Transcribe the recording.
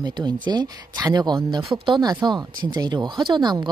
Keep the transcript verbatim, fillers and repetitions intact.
또 이제 자녀가 어느 날 훅 떠나서 진짜 이러고 허전함과.